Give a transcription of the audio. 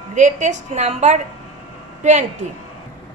Greatest number 20.